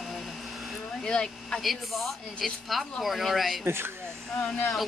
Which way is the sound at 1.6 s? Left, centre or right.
Centre.